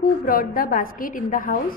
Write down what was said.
Who brought the basket in the house?